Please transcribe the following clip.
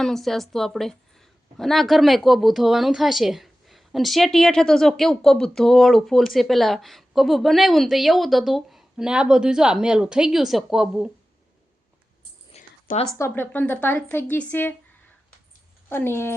છે આજ તો આપણે. અને આ ઘરમાં કોબું ધોવાનું થશે. અને શેટી હેઠે તો જો કેવું કોબું ધોળું ફૂલ છે. પેલા કોબું બનાવ્યું ને તો એવું જ હતું, અને આ બધું જો આ મેલું થઈ ગયું છે કોબું. તો આજ તો આપણે 15 તારીખ થઈ ગઈ છે અને.